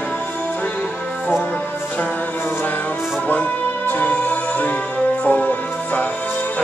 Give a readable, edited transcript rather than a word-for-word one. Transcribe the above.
3, 4, turn around. 1, 2, 3, 4, 5.